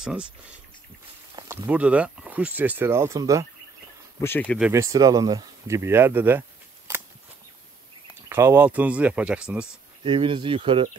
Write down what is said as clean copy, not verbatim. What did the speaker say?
Burada da kuş sesleri altında bu şekilde mesire alanı gibi yerde de kahvaltınızı yapacaksınız. Evinizi yukarı